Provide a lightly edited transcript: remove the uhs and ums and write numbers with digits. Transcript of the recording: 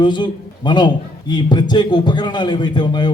రోజు మనం ఈ ప్రత్యేక ఉపకరణాలు ఏవైతే ఉన్నాయో.